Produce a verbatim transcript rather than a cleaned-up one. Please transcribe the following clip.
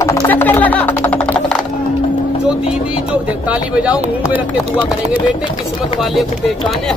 चक्कर लगा। जो दीदी जो ताली बजाओ, मुंह में रख के दुआ करेंगे बेटे, किस्मत वाले को पहचाने।